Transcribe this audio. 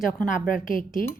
যখন আবরারকে একটি